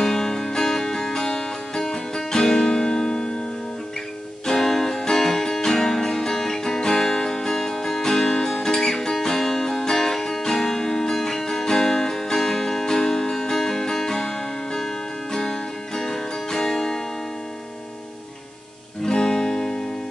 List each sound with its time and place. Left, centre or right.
0.0 s music: centre
4.5 s music: centre
19.0 s music: left